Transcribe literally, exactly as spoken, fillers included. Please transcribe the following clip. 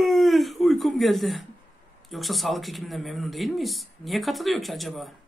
Uykum geldi. Yoksa sağlık hekiminden memnun değil miyiz? Niye katılıyor ki acaba?